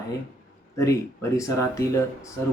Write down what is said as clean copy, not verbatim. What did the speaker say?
आहे. तरी परिसरातील सर्व.